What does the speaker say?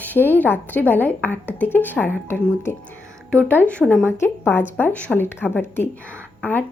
সেই রাত্রিবেলায় 8টা থেকে 8:30টার মধ্যে। টোটাল সোনামাকে 5 বার সলিড খাবার দিই। আর